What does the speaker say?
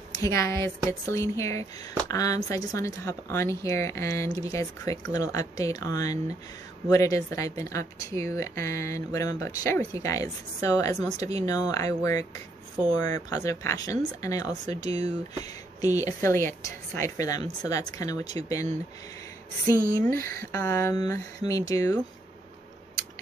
Hey guys, it's Celine here. So I just wanted to hop on here and give you guys a quick little update on what it is that I've been up to and what I'm about to share with you guys. So as most of you know, I work for Positive Passions and I also do the affiliate side for them. So that's kind of what you've been seeing me do.